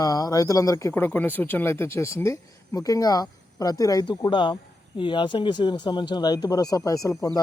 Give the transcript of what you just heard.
రైతులందరికీ కూడా కొన్ని సూచనలు అయితే చేసింది. ముఖ్యంగా ప్రతి రైతు కూడా ఈ యాసంగి సీజన్కి సంబంధించిన రైతు భరోసా పైసలు పొందాలి.